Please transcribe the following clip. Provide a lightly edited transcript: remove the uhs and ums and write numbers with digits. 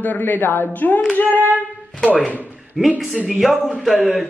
Mandorle da aggiungere. Poi mix di yogurt al